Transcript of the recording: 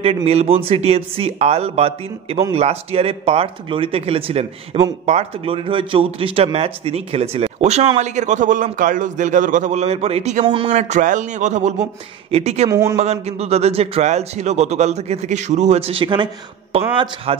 Melbourne City FC, Al Batin এবং last ইয়ারে পার্থ গ্লোরিতে খেলেছিলেন এবং পার্থ গ্লোরির হয়ে 34টা ম্যাচ তিনি খেলেছিলেন। ওসামা মালিকের কথা বললাম, কার্লোস দেলগাদোর কথা বললাম। এরপর এটিকে মোহনবাগানের ট্রায়াল নিয়ে কথা বলবো। এটিকে মোহনবাগান কিন্তু তাদের যে ট্রায়াল ছিল গতকাল থেকে শুরু হয়েছে, সেখানে 5000